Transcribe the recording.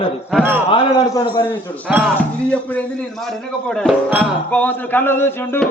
ఆనాడు అనుకున్నాడు పరమేశ్వరుడు. ఇది ఎప్పుడైంది నేను మాట వినకపోవడా భగవంతుడు కళ్ళ చూసిండు.